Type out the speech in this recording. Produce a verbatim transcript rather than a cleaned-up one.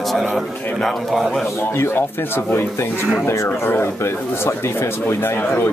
And, uh, you know, I've been playing well. You offensively, things were there early, but it looks like defensively now you've really